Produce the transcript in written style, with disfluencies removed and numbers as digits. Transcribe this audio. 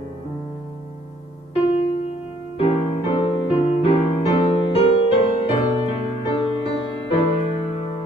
(no speech)